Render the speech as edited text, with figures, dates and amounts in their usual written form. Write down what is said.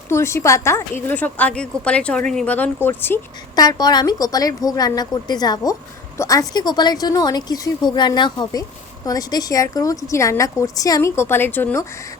তুলসী পাতা, এগুলো সব আগে গোপালের চরণে নিবেদন করছি। তারপর আমি গোপালের ভোগ রান্না করতে যাব। তো আজকে গোপালের জন্য অনেক কিছুই ভোগ রান্না হবে, তোমাদের সাথে শেয়ার করবো কী কী রান্না করছি আমি গোপালের জন্য।